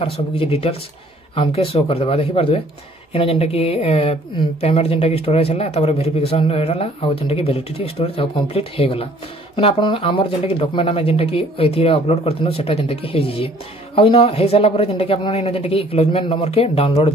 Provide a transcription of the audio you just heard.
ତାର ସବୁ କିଛି ଡିଟେଲ୍ସ ଆମକେ ଶୋ କରିଦେବା। ଦେଖିପାରୁଥିବେ, ଇନ ଯେନ୍ଟାକି ପେମେଣ୍ଟ ଯେନ୍ଟାକି ଷ୍ଟୋରେଜ୍ ହେଲା, ତାପରେ ଭେରିଫିକେସନ୍ ହେଲା, ଆଉ ଯେନ୍ଟାକି ଭ୍ୟାଲିଡିଟି ଷ୍ଟୋରେଜ୍ ଆଉ କମ୍ପ୍ଲିଟ୍ ହେଇଗଲା। ମାନେ ଆପଣ ଆମର ଯେନ୍ଟାକି ଡକୁମେଣ୍ଟ ଆମେ ଯେନ୍ଟାକି ଏଥିରେ ଅପଲୋଡ଼ କରିଥିଲୁ, ସେଟା ଯେନ୍ଟାକି ହେଇଯାଇଛି। ଆଉ ଇନ ହେଇସାରିଲା ପରେ ଯେନ୍ଟାକି ଆପଣ ଇନ ଯେନ୍ଟାକି ଏକ୍ନୋଲେଜମେଣ୍ଟ ନମ୍ବରକେ ଡାଉନଲୋଡ଼।